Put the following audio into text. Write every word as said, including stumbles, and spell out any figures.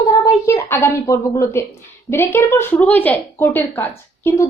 ধারাবাহিকের আগামী পর্বগুলোতে। ব্রেকের পর শুরু হয়ে যায় কোর্টের কাজ, কিন্তু।